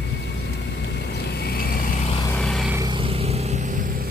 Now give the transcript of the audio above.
(no speech)